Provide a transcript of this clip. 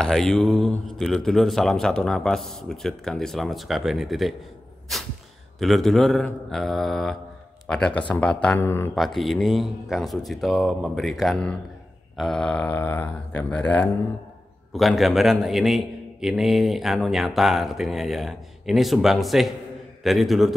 Rahayu, dulur-dulur, salam satu napas, wujud kanthi selamat sekabehane titik. Dulur-dulur, pada kesempatan pagi ini Kang Sujito memberikan gambaran, bukan gambaran, ini anu nyata artinya ya. Ini sumbangsih dari dulur.